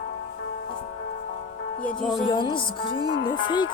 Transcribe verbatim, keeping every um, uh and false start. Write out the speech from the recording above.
Lan yedi yüz elli. Yalnız Granny ne fake.